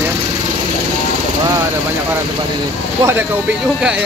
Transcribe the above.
Ya. Wah, ada banyak orang tempat ini. Wah, ada kopi juga ya.